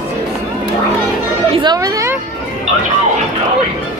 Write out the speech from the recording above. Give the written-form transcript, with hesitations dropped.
He's over there? Let's move.